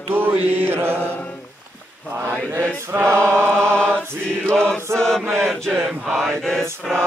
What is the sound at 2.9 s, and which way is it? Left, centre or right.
Chant, right.